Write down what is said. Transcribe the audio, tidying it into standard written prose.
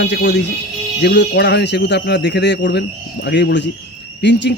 করে দিয়েছি, যেগুলো করা হয়নি সেগুলো তো আপনারা দেখে দেখে করবেন, আগেই বলেছি। পিঞ্চিং।